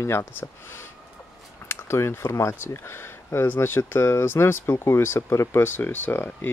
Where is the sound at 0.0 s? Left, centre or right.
Left.